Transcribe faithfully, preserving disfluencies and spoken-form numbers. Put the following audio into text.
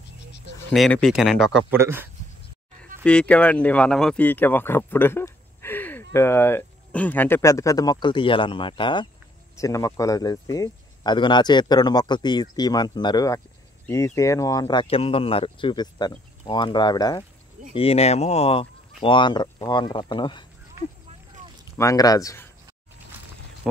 నేను పీకానండి ఒకప్పుడు, పీకామండి మనము పీకాము ఒకప్పుడు. అంటే పెద్ద పెద్ద మొక్కలు తీయాలన్నమాట, చిన్న మొక్కలు వదిలేసి. అదిగో నా చేతితో రెండు మొక్కలు తీ తీయమంటున్నారు. ఈ సేను ఓనర్ ఆ కింద ఉన్నారు, చూపిస్తాను. ఓనర్ ఆవిడ, ఈయనేమో ఓనర్ ఓనర్ అతను మంగరాజు.